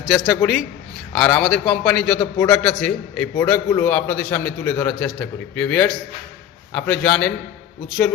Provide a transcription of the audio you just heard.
চেষ্টা করি। আর আমাদের কোম্পানির যত প্রোডাক্ট আছে, এই প্রোডাক্টগুলো আপনাদের সামনে তুলে ধরার চেষ্টা করি। প্রিয় ভিউয়ার্স, আপনারা জানেন উৎসের।